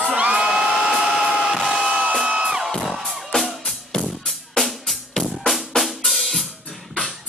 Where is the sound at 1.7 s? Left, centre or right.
Right.